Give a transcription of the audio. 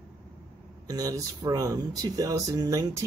And that is from 2019.